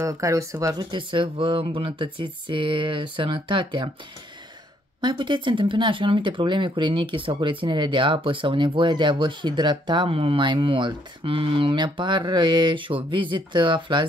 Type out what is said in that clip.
Care o să vă ajute să vă îmbunătățiți sănătatea. Mai puteți întâmpina și anumite probleme cu rinichii sau cu reținere de apă sau nevoia de a vă hidrata mult mai mult. Mi-apare și o vizită, aflați.